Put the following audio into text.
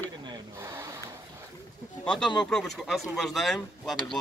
Потом мы пробочку освобождаем. Ладно, это была